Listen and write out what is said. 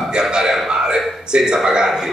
di andare al mare senza pagarvi.